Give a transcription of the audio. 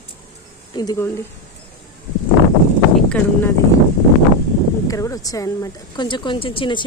ఇదిగోండి ఇక్కడ ఉన్నది, ఇక్కడ కూడా వచ్చాయన్నమాట. కొంచెం కొంచెం చిన్న చిన్న.